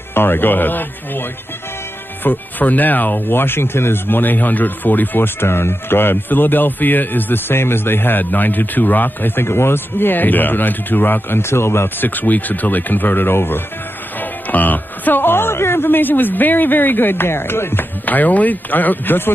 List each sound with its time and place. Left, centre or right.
0.1 s speech: left
12.0 s speech: left
14.2 s speech: left
18.0 s speech: left